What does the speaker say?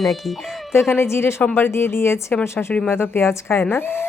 নাকি। তো এখানে জিরে সম্বার দিয়ে দিয়েছে, আমার শাশুড়ি মা তো পেঁয়াজ খায় না।